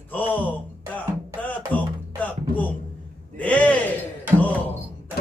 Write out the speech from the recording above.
덩, 따, 따, 덩, 따, 꿍. 네, 덩.